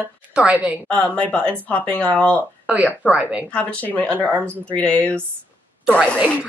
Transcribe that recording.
Thriving. My buttons popping out. Oh yeah, thriving. Haven't shaved my underarms in 3 days. Thriving.